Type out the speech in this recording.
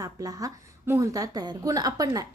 आपला हा मोहनथाळ तयार. कोण आपण ना.